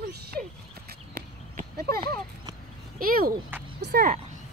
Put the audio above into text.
What the heck? Ew. What's that?